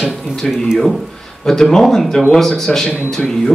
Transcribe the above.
Into EU, but the moment there was accession into EU,